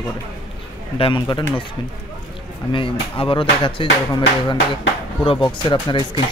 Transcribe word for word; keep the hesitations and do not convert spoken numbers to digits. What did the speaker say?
করে ডায়মন্ড কাটের নোজপিন। আমি আবারও দেখাচ্ছি, যেরকম এখান থেকে পুরো বক্সের আপনারা স্ক্রিন।